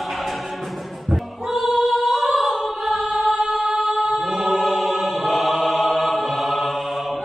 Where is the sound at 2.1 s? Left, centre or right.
Centre.